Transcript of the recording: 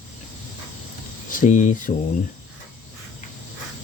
40